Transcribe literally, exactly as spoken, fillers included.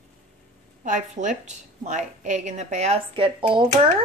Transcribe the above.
I flipped my egg in the basket over.